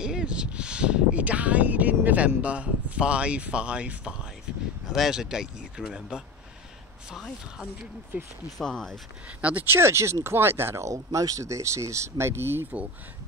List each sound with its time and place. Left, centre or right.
0.0 s speech: centre
4.9 s speech: centre
8.5 s speech: centre
9.4 s speech: right
9.7 s speech: right